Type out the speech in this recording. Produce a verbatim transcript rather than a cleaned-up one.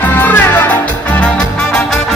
Arriba.